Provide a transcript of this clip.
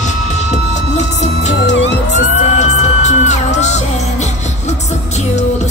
Look so cool, look so sexy, like Kim Kardashian. Look so cute.